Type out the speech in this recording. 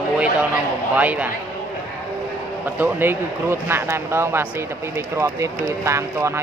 1-8បាទបន្ទុកនេះគឺគ្រោះថ្នាក់តែម្ដងបាទស៊ីតែពីរបីគ្រាប់ទៀតគឺតាមតនហើយ។